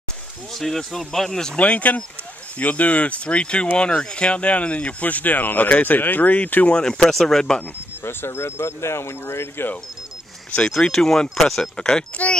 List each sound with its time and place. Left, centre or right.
0.6 s speech: centre
1.6 s speech: left
6.8 s speech: centre
8.0 s speech: left
10.5 s speech: centre
11.8 s speech: left